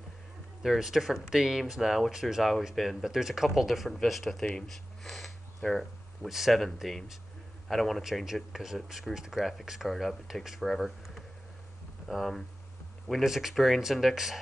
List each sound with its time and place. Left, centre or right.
0.6 s speech: centre
4.6 s a sound: centre
6.2 s speech: centre